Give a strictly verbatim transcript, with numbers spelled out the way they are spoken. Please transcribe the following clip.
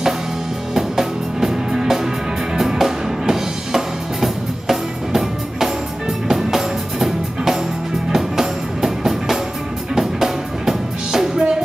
She